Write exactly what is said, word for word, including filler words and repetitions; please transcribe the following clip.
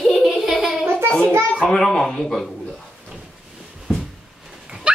私がカメラマンも外国だ。